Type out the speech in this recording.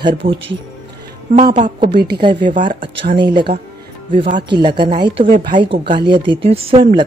घर पहुंची। माँ बाप को बेटी का व्यवहार अच्छा नहीं लगा। विवाह की लगन आई तो वह भाई को गालियां देती हुई स्वयं।